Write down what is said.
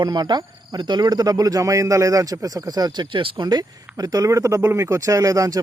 అనమాట. మరి తొలి విడత డబ్బులు జమ అయిందా లేదా అని చెప్పేసి ఒకసారి చెక్ చేసుకోండి. మరి తొలి విడత డబ్బులు మీకు వచ్చాయా లేదా అని.